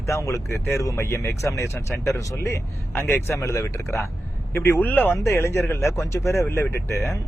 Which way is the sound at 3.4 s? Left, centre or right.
Left.